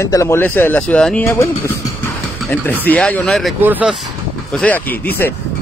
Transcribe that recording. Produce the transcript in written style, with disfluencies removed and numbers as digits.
La molestia de la ciudadanía, bueno, pues entre si hay o no hay recursos, pues aquí dice.